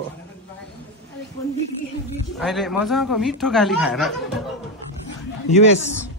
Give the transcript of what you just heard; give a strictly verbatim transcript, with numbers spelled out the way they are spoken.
अहिले मजाको मिठो गाली खाएर युएस।